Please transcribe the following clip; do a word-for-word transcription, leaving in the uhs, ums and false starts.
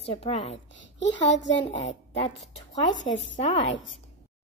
Surprise. He hugs an egg that's twice his size.